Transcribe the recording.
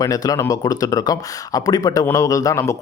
பயணத்தில் நம்ம கொடுத்துட்ருக்கோம். அப்படிப்பட்ட உணவுகள் தான் நம்ம.